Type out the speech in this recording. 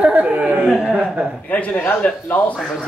Règle générale, l'as, on va dire.